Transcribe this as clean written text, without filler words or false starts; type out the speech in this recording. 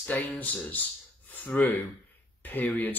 Sustains us through periods.